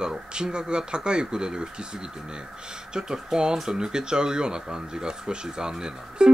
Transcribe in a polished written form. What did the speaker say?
金額が高いウクレレを弾きすぎてね、ちょっとポーンと抜けちゃうような感じが少し残念なんです。